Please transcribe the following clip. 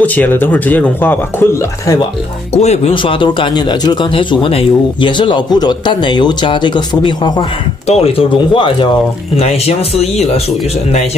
不切了，等会儿直接融化吧。困了，太晚了。锅也不用刷，都是干净的，就是刚才煮过奶油，也是老步骤，淡奶油加这个蜂蜜花花，倒里头融化一下哦，奶香四溢了，属于是奶香。